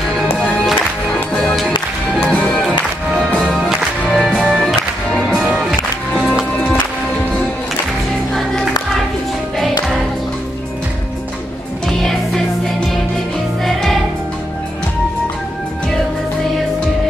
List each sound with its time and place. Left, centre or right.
0.4 s music: centre
4.1 s music: centre
13.7 s music: centre